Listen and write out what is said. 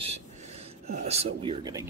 So we are going to